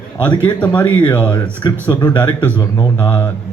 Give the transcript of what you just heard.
அதுக்கேற்ற மாதிரி ஸ்கிரிப்ட்ஸ் வரணும், டேரக்டர்ஸ் வரணும். நான்.